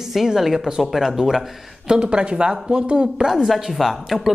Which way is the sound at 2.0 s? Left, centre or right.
Right.